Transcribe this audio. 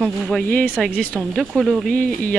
Comme vous voyez, ça existe en deux coloris. Il y